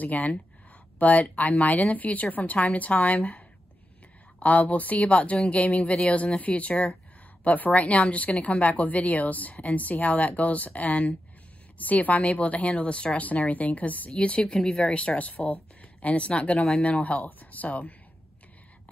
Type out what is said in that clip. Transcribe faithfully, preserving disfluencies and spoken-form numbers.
Again, but I might in the future from time to time. Uh, we'll see about doing gaming videos in the future. But for right now, I'm just gonna come back with videos and see how that goes and see if I'm able to handle the stress and everything, 'cause YouTube can be very stressful and it's not good on my mental health. So.